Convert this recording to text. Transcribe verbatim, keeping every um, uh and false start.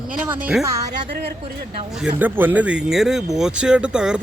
ഇങ്ങനെ വന്നു കഴിഞ്ഞപ്പോ ആരാധകർക്ക് ഒരു ഡൗട്ട്. എന്റെ പൊന്നത് ഇങ്ങനെ ബോച്ചെയായിട്ട് തകർത്ത്.